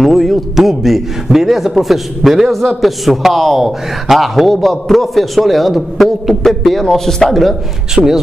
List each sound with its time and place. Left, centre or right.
0.0 s a man's voice: centre
7.9 s speech: centre